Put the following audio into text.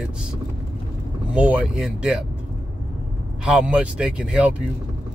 More in depth, how much they can help you.